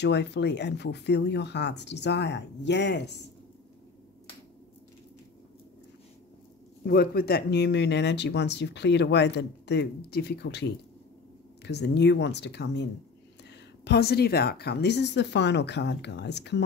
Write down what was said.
Joyfully and fulfill your heart's desire. Yes. Work with that new moon energy once you've cleared away the difficulty, because the new wants to come in. Positive outcome. This is the final card, guys. Come